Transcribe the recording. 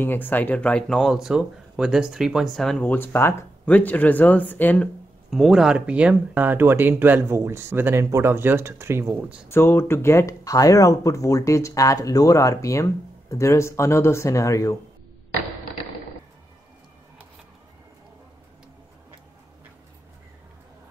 Excited right now also with this 3.7 volts pack, which results in more RPM to attain 12 volts with an input of just 3 volts. So to get higher output voltage at lower RPM, there is another scenario.